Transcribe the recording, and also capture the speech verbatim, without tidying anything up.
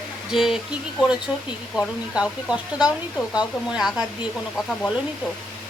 যে কি কি করেছো, কি কি করোনি, কাউকে কষ্ট দাওনি তো, কাউকে মনে আঘাত দিয়ে কোনো কথা বলোনি তো।